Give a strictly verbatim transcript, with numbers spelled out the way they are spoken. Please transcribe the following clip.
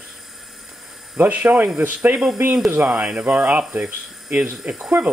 Thus showing the stable beam design of our optics is equivalent.